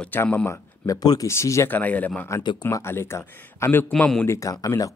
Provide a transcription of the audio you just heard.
Caman ma, mais pour que sujet kana yɛlɛma, an tɛ kuma ale kan. An bɛ kuma mun de kan? An bɛna.